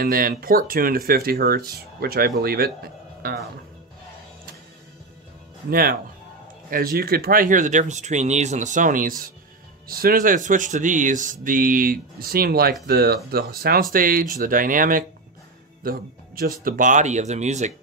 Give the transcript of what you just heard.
And then port tune to 50 hertz, which I believe it. Now, as you could probably hear the difference between these and the Sonys, as soon as I switched to these, seemed like the soundstage, the dynamic, just the body of the music.